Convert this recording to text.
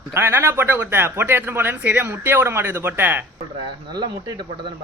ஆனா என்னென்ன பொட்டை கொடுத்த? பொட்டை எடுத்துன்னு போனேன்னு சரியா முட்டையே விட மாட்டேங்குது பொட்டை. சொல்ற நல்லா முட்டையிட்டு போட்டதானே.